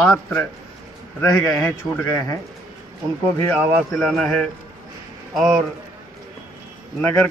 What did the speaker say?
पात्र रह गए हैं, छूट गए हैं, उनको भी आवास दिलाना है। और नगर।